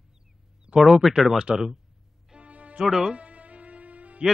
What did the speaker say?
గొడవ పెట్టాడు మాస్టారు. చూడు.